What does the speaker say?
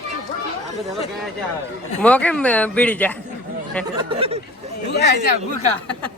મો કેમ બીડી જા? ભૂખા.